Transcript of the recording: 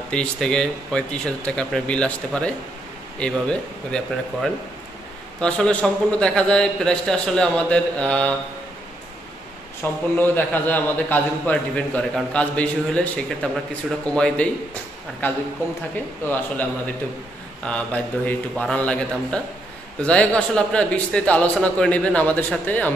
30 থেকে 35 হাজার টাকা আপনার বিল আসতে পারে এইভাবে যদি আপনারা করেন। তো আসলে সম্পূর্ণ দেখা যায় প্রাইসটা আসলে আমাদের সম্পূর্ণ দেখা যায় আমাদের কাজের উপর ডিপেন্ড করে, কারণ কাজ বেশি হলে সেক্ষেত্রে আমরা কিছুটা কমাই দেই, আর কাজ যদি কম থাকে তো আসলে আমাদের একটু বাধ্য হয়ে একটু বাড়ান লাগে দামটা। তো যাই হোক, আসলে আপনারা বিস্তারিত আলোচনা করে নেবেন আমাদের সাথে।